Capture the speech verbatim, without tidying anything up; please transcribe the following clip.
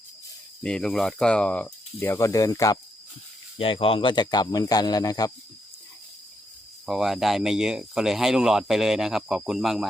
นี่ลุงหลอดก็เดี๋ยวก็เดินกลับ ยายคองก็จะกลับเหมือนกันแล้วนะครับ เพราะว่าได้ไม่เยอะก็เลยให้ลุงหลอดไปเลยนะครับ ขอบคุณมากมาย